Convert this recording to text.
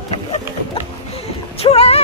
Try.